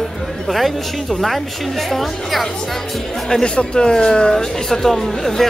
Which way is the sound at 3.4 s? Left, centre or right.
Left.